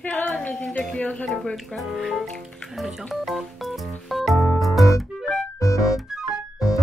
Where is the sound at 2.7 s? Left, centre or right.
Centre.